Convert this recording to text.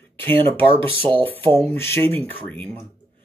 Can of Barbasol foam shaving cream.